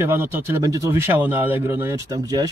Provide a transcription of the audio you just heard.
no to tyle będzie to wisiało na Allegro, no nie, czy tam gdzieś.